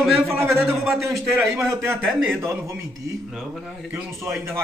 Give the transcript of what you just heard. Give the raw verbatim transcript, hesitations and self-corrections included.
Eu mesmo, falar a verdade, eu vou bater uma esteira aí, mas eu tenho até medo, ó, não vou mentir. Não, mas porque eu não sou ainda.